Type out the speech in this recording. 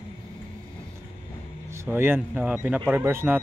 So ayan, pinapa-reverse natin.